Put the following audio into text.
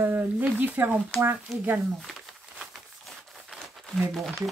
Les différents points également. Mais bon, je vais